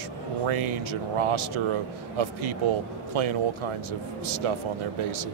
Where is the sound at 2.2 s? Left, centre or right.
Right.